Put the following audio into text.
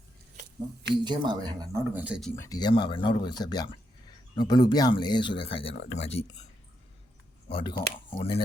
နော်ဒီအထဲမှာပဲဟလာနောက်တစ်ပင်ဆက်ကြည့်မယ်ဒီထဲမှာပဲနောက်တစ်ပင်ဆက်ပြမယ်နော်ဘယ်လိုပြမလဲဆိုတဲ့ခါကျတော့ဒီမှာကြည့်ဟောဒီကောင်ဟိုနည်းနည်း။